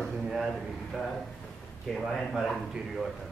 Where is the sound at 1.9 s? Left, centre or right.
Centre.